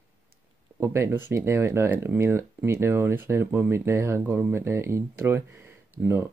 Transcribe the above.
Opetusvideoita, että miten olisi helpompi tehdä 3D-introi. No.